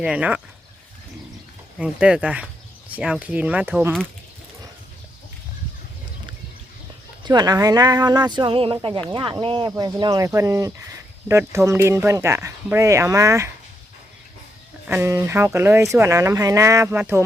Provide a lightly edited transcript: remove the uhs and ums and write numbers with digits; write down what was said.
แหละเนาะ แองเตอร์กะสิเอาขี้ดินมาถม ชวนเอาให้หน้าเฮาเนาะช่วงนี้มันก็อยากยากแน่เพื่อนพี่น้องไอ้เพิ่น รถถมดินเพิ่นกะบ่ได้เอามา อันเฮาก็เลยชวนเอาน้ำให้หน้ามาถม